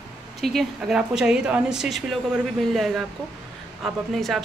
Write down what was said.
ठीक है। अगर आपको चाहिए तो unstitch pillow cover भी मिल जाएगा आपको, आप अपने हिसाब।